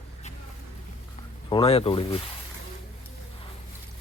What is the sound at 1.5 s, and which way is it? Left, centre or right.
Speech, centre.